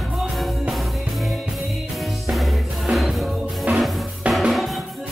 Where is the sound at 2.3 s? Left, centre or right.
Centre.